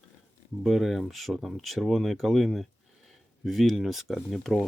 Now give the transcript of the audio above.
Беремо, що там, червоної калини, Вільнюська, Дніпро.